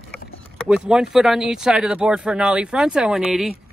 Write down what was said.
With one foot on each side of the board for a nollie frontside 180.